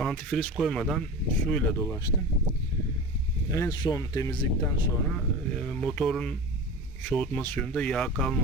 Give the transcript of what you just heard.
Antifriz koymadan suyla dolaştım. En son temizlikten sonra motorun soğutma suyunda yağ kalmadı.